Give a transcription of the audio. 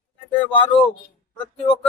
అంటే వారు ప్రతి ఒక్క.